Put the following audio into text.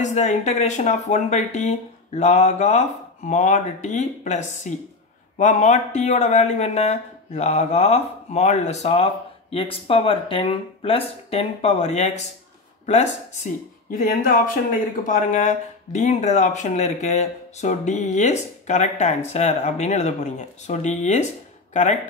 Is the integration of 1 by t? Log of mod t plus c. Mod t ஓட value என்ன? Log of modulus of x power 10 plus 10 power x plus c. இது எந்த ஆப்ஷனில் இருக்கு பாருங்க, டின்றது ஆப்ஷனில் இருக்கு. So D is correct answer அப்படின்னு எழுத போறீங்க. So D is correct.